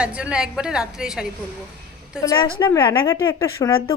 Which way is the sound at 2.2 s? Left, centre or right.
Centre.